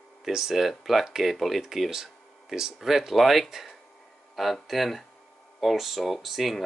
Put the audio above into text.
This black cable, it gives this red light, and then also